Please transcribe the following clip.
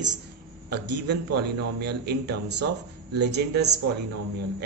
A given polynomial in terms of Legendre's polynomial.